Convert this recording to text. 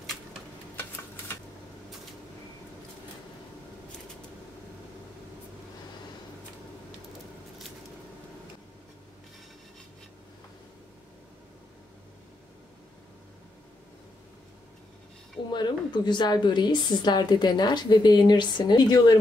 Umarım bu güzel böreği sizler de dener ve beğenirsiniz. Videolarımı